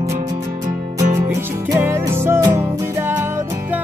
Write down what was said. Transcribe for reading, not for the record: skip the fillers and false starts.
And she carries on without a doubt.